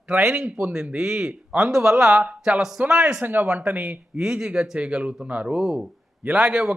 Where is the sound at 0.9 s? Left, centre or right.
Centre.